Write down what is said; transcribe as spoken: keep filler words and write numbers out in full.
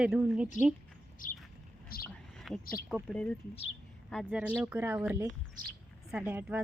धुवून घेतली, एक टप कपडे धुतले. आज जरा लवकर आवरले, साडेआठ वाज.